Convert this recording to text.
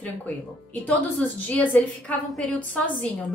Tranquilo. E todos os dias ele ficava um período sozinho.